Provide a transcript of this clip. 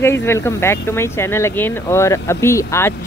Guys, welcome back to my channel again. और अभी आज